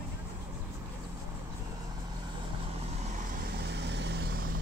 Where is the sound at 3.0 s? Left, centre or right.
Right.